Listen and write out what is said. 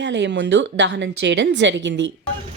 కార్యాలయం ముందు దహనం చేయడం జరిగింది.